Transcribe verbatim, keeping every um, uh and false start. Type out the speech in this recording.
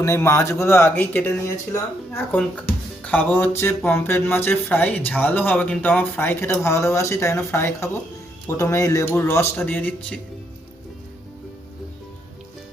এই মাছগুলো আগেই কেটে নিয়েছিলাম। এখন খাবো হচ্ছে পমফ্রেট মাছের ফ্রাই। ঝালও হবে, কিন্তু আমার ফ্রাই খেতে ভালোবাসি, তাই জন্য ফ্রাই খাবো। প্রথমে এই লেবুর রসটা দিয়ে দিচ্ছি।